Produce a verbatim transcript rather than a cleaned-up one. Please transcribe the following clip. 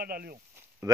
डालियो।